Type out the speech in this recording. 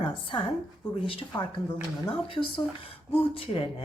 Sen bu bilinçli farkındalığınla ne yapıyorsun? Bu trene